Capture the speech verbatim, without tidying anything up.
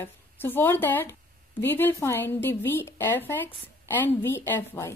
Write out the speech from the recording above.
So for that we will find the V F X and V F Y.